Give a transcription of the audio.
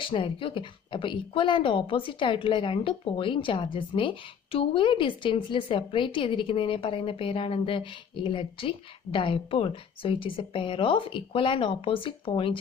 ആയിരിക്കും. ഓക്കെ, അപ്പോൾ equal and opposite ആയിട്ടുള്ള രണ്ട് പോയിന്റ് ചാർജസിനെ 2a ഡിസ്റ്റൻസിൽ സെപ്പറേറ്റ് ചെയ്തിരിക്കുന്നതിനെ പറയുന്ന പേരാണെന്ത്? Electric dipole. So it is a pair of equal and opposite point.